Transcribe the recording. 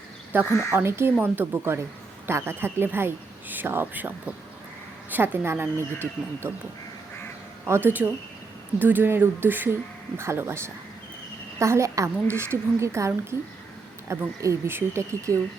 তখন অনেকেই মন্তব্য করে, টাকা থাকলে ভাই সব সম্ভব, সাথে নানান নেগেটিভ মন্তব্য। অথচ দুজনের উদ্দেশ্যই ভালোবাসা। তাহলে এমন দৃষ্টিভঙ্গির কারণ কি? এবং এই বিষয়টা কি কেউ